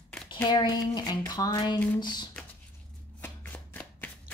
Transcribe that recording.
Caring and kind.